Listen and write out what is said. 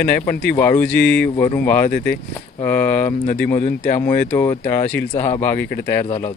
नाही, पण ती वाळू जी वरून वाहत येते नदीमधून, त्यामुळे तो तळाशीलचा हा भाग इकडे तयार झाला होता.